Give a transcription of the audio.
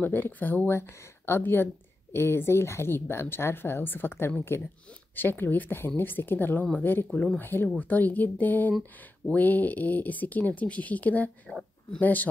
بارك، فهو أبيض زي الحليب بقى، مش عارفه اوصف أكتر من كده. شكله يفتح النفس كده اللهم بارك، ولونه حلو وطري جدا، والسكينة بتمشي فيه كده ما شاء.